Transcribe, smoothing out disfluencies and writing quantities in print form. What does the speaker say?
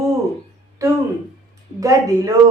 తుం గదిలో.